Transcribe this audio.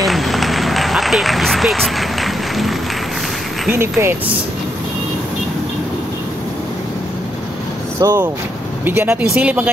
Update, specs, benefits. So, bigyan natin silip ang